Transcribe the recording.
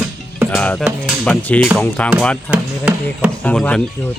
ก็มี บัญชีของทางวัด มีบัญชีของทางวัดอยู่